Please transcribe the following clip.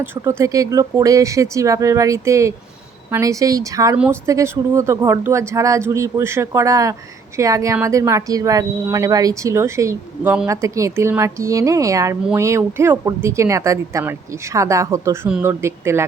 ছোটো থেকে এগুলো করে এসেছি বাপের বাড়িতে। মানে সেই ঝাড়মোছ থেকে শুরু হতো, ঘর দুয়ার ঝাড়াঝুড়ি পরিষ্কার করা। সে আগে আমাদের মাটির মানে বাড়ি ছিল, সেই গঙ্গা থেকে এঁতেল মাটি এনে আর ময়ে উঠে ওপর দিকে ন্যাতা দিতাম আর কি, সাদা হতো, সুন্দর দেখতে লাগতো।